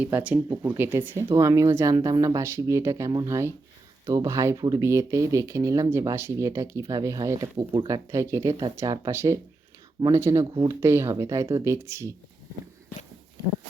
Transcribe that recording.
পাচ্ছেন পুকুর কেটেছে। তো আমিও জানতাম না বাসি বিয়েটা কেমন হয়, তো ভাইপুর বিয়েতেই দেখে নিলাম যে বাসি বিয়েটা কিভাবে হয়। এটা পুকুর কাটতে হয় কেটে, তার চারপাশে মনে হচ্ছে না ঘুরতেই হবে, তাই তো দেখছি।